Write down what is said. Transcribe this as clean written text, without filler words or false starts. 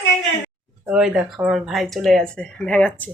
ওই দেখো আমার ভাই চলে গেছে, ভেঙাচ্ছে।